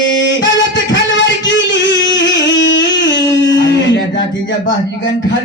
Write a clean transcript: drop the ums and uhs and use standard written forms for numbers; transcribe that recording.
तव्यात खालवर केली. आलेल्या जातीच्या भाजली खाल.